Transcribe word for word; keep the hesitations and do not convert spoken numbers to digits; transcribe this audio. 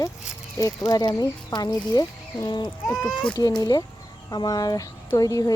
একবারে আমি পানি দিয়ে একটু ফুটিয়ে নিলে আমার তৈরি হয়ে।